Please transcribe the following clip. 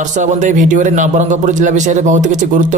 ଦର୍ଶକ ବନ୍ଧୁ, ଏହି ଭିଡ଼ିଓରେ ନବରଙ୍ଗପୁର ଜିଲ୍ଲା ବିଷୟରେ ବହୁତ କିଛି ଗୁରୁତ୍ୱ।